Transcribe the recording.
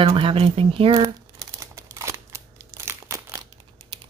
I don't have anything here.